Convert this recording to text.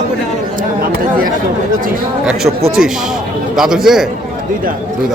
125। দাঁত হয়েছে? দুই দাঁত। দুই।